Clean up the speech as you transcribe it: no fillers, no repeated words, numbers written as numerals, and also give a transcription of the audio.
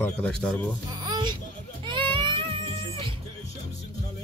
Arkadaşlar bu.